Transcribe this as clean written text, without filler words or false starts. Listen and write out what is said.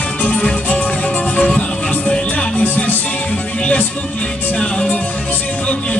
Θα μας τρελάνεις εσύ, τι λες κουκλίτσα μου, σήκω και